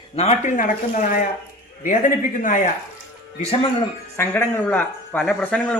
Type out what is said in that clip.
നാട്ടിൽ നടക്കുന്നതായ വേദനിപ്പിക്കുന്നതായ വിഷമങ്ങളും സങ്കടങ്ങളുള്ള പല പ്രശ്നങ്ങളും.